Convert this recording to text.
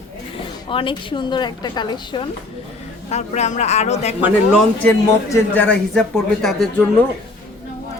অনেক সুন্দর একটা কালেকশন। তারপরে আমরা আরো দেখাবো। মানে long chain, mop chain যারা হিজাব পরবে তাদের জন্য।